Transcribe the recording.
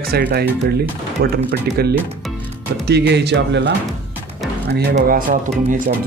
Side आहे इकडली button पट्टी कडली, तर ती घ्यायची आपल्याला. आणि हे बघा असं आतरून हे चार्ज.